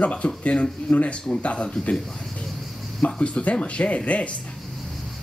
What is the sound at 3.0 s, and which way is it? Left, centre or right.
Speech, left.